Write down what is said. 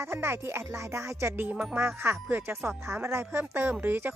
ท่านใดที่ add ไลน์ได้จะดีมากๆค่ะเพื่อจะสอบถามอะไรเพิ่มเติมหรือจะ